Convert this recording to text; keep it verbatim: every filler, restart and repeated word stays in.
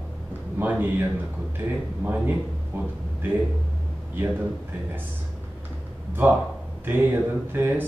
Manje jednako T manje od D jedan T S. dva. T jedan T S.